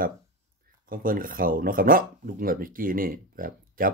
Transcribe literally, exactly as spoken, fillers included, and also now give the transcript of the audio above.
ครับ ของเพิ่นกับเขาเนาะครับเนาะลูกเงือดเมื่อกี้นี่ครับจับ